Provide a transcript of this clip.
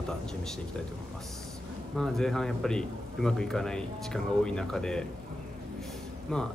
また準備していきたいと思います。まあ、前半やっぱりうまくいかない時間が多い中で、まあ、